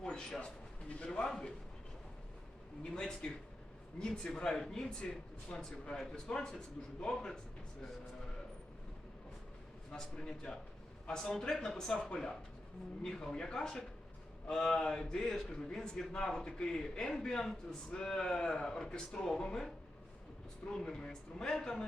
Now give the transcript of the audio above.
Польща, Нідерланди. Німецьких німців грають німці, естонців грають естонці, це дуже добре, це на сприйняття. А саундтрек написав поляк Міхал Якашик, де, я ж кажу, він з'єднав такий ембієнт з оркестровими, тобто струнними інструментами.